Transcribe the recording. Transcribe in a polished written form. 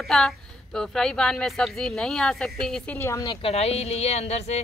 तो fry pan में सब्ज़ी नहीं आ सकती, इसीलिए हमने कढ़ाई ली है अंदर से।